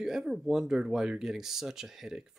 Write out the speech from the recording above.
You ever wondered why you're getting such a headache?